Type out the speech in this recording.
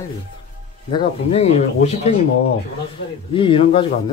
내가 분명히 50평이 뭐 이 인원 가지고 안.